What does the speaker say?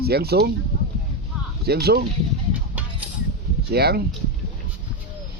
เสียงสูง เสียงสูง เสียง